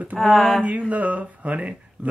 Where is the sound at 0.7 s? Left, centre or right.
Right.